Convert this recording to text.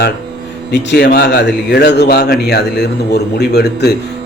நிச்சயமாக அதில் இலகுவாக நீ அதிலிருந்து ஒரு முடிவெடுத்து.